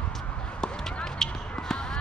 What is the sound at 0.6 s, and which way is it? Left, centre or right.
Basketball bounce, centre.